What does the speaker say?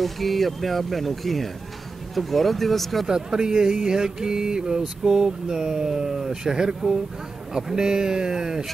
कि अपने आप में अनोखी हैं। तो गौरव दिवस का तात्पर्य यही है कि उसको शहर को अपने।